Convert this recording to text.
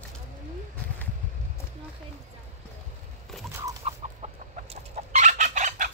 خیلی.